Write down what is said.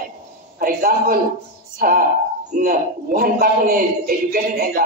For example, one person is educated and the